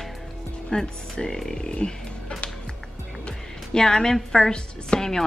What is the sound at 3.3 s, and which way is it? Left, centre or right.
A woman's voice, centre.